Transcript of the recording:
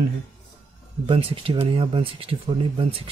है, 161 है, यहाँ 164 नहीं, 160।